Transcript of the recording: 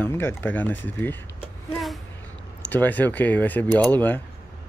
Não, Miguel, de pegar nesses bichos? Não. Tu vai ser o quê? Vai ser biólogo, é?